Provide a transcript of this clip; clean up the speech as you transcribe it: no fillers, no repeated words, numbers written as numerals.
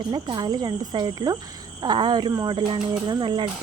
താലി രണ്ട് സൈഡിലും ആ ഒരു മോഡലാണ് വരുന്നത്. നല്ല.